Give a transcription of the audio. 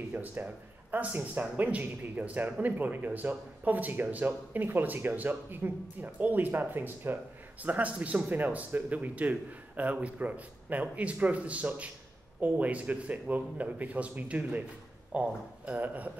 Goes down. As things stand, when GDP goes down, unemployment goes up, poverty goes up, inequality goes up, you can, all these bad things occur. So there has to be something else that we do with growth. Now, is growth as such always a good thing? Well, no, because we do live on a